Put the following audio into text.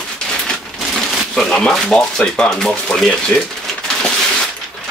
So நம்ம பாக்ஸை இப்போ அன்பாக்ஸ் பண்ணியாச்சு.